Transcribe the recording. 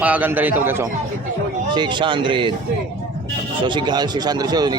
Napakaganda nito, guys, oh. 600. So 600 so.